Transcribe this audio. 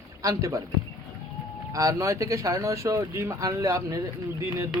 আনতে পারবেন। আর 900 থেকে 950 ডিম আনলে আপনি দিনে।